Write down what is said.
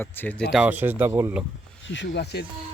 যেটা অশেষদা বলল। শিশু গাছের।